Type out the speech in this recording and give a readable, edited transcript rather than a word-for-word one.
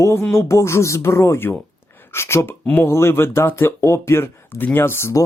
Повну Божу зброю, щоб могли ви дати опір дня злого.